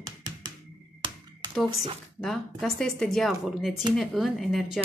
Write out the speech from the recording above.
Toxic, da? Că asta este diavolul, ne ține în energia.